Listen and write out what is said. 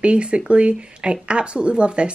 Basically, I absolutely love this.